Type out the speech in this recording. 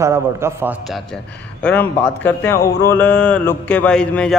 18 वाट का fast charger. अगर हम बात करते हैं ओवरऑल लुक के वाइज में या।